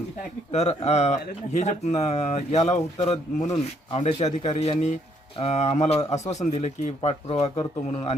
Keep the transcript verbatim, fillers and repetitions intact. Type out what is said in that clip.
तर अ, हे जे न- याला उत्तर म्हणून औंढ्याचे अधिकारी यांनी अ, आम्हाला आश्वासन दिलं की पाठपुरावा करतो म्हणून. आणि.